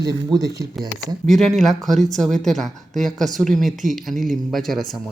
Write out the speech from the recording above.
लिंबू देखील पिळायचं. बिर्याणीला खरी चव येते ना तर या कसुरी मेथी आणि लिंबाच्या रसामुळे.